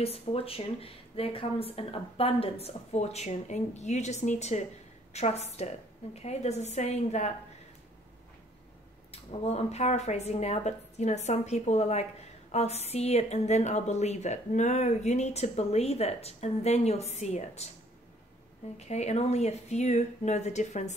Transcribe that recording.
Misfortune, there comes an abundance of fortune, and you just need to trust it. Okay, there's a saying that, well, I'm paraphrasing now, but you know, some people are like, I'll see it and then I'll believe it. No, you need to believe it and then you'll see it. Okay, and only a few know the difference.